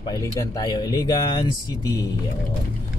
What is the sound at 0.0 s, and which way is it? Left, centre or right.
Speech, centre.